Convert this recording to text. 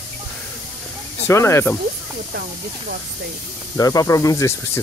Все на этом? Вот там, где чувак стоит. Давай попробуем здесь спуститься.